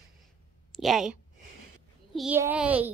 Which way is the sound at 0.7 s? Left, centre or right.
Centre.